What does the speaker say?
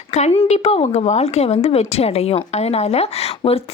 கண்டிப்பாக உங்கள் வாழ்க்கை வந்து வெற்றி அடையும். அதனால் ஒரு